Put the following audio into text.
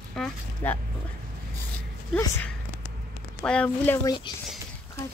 Hein, là, voilà, vous la voyez.